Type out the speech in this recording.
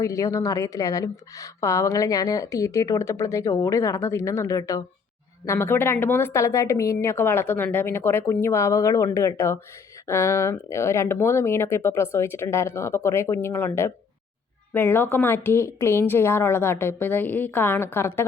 ഇല്ലയോ എന്നൊന്നും അറിയത്തില്ല. ഏതായാലും പാവങ്ങളെ ഞാൻ തീറ്റയിട്ട് കൊടുത്തപ്പോഴത്തേക്ക് ഓടി നടന്ന് തിന്നുന്നുണ്ട് കേട്ടോ. നമുക്കിവിടെ 2-3 സ്ഥലത്തായിട്ട് മീനിനെയൊക്കെ വളർത്തുന്നുണ്ട്. പിന്നെ കുറേ കുഞ്ഞു വാവകളും ഉണ്ട് കേട്ടോ. 2-3 മീനൊക്കെ ഇപ്പോൾ പ്രസവിച്ചിട്ടുണ്ടായിരുന്നു. അപ്പോൾ കുറേ കുഞ്ഞുങ്ങളുണ്ട്. വെള്ളമൊക്കെ മാറ്റി ക്ലീൻ ചെയ്യാറുള്ളതാട്ടോ. ഇപ്പോൾ ഇത് ഈ കറുത്ത.